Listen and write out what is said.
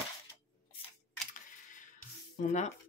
On a